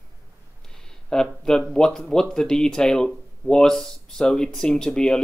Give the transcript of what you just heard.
What the detail was, so it seemed to be a